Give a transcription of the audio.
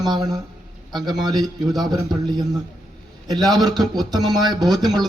ാണ് അങ്കമാലി യൂദാപുരം പള്ളി എന്ന് എല്ലാവർക്കും ഉത്തമമായ ബോധ്യമുള്ള.